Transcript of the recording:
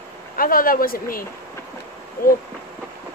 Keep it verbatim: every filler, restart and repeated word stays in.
I thought that wasn't me. Oh.